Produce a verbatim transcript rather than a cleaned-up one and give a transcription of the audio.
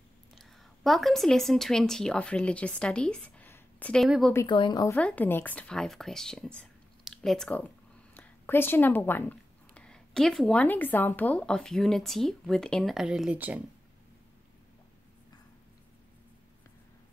Welcome to lesson twenty of Religious Studies. Today we will be going over the next five questions. Let's go. Question number one. Give one example of unity within a religion.